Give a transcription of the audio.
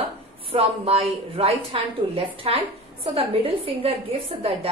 From my right hand to left hand. So the middle finger gives the